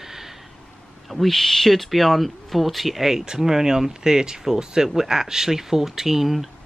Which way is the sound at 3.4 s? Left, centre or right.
Centre.